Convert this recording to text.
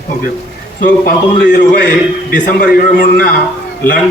Okay, so 1920 December 23న London.